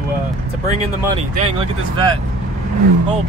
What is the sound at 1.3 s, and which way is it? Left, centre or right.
Speech, centre.